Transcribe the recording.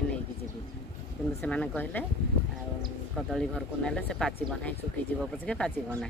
ନେଇକି ଯିବି। କିନ୍ତୁ ସେମାନେ କହିଲେ ଆଉ କଦଳୀ ଘରକୁ ନେଲେ ସେ ପାଚିବ ନାହିଁ, ଶୁଖିଯିବ ପଛକେ ପାଚିବ ନାହିଁ।